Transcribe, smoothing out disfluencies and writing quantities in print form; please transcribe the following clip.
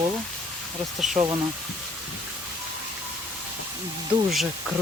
Розташована. Дуже